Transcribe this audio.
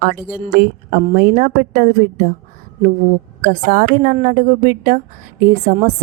అడగందే అమ్మైనా పెట్టదు బిడ్డ. నువ్వు ఒక్కసారి నన్ను అడుగు బిడ్డ, నీ సమస్య.